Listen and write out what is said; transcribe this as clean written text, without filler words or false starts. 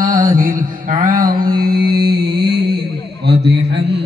العظيم وبحمده.